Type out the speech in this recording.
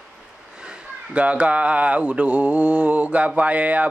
Gaga udu gapai.